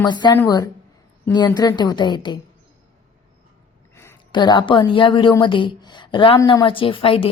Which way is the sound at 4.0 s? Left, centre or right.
Centre.